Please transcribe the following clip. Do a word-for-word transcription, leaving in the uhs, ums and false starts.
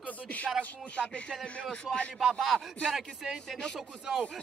Eu dou de cara com o tapete, ele é meu, eu sou Alibaba. Será que cê entendeu, seu cuzão?